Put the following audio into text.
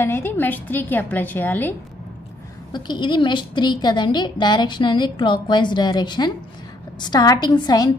అనేది మెష్ 3కి అప్లై చేయాలి. ఓకే, ఇది మెష్ 3 కదండి. డైరెక్షన్ అనేది clock wise direction. Starting sign.